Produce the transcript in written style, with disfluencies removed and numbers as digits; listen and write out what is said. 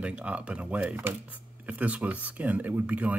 Up and away, but if this was skin, it would be going.